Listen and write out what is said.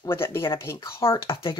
With it being a pink heart, I figured